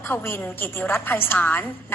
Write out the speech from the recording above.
ภวิน กิติรัตน์ไพศาล